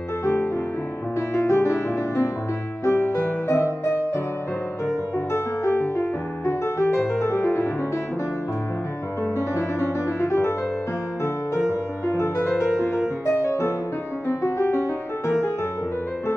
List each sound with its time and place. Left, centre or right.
0.2 s music: left
4.8 s music: left
9.6 s music: left
12.1 s music: left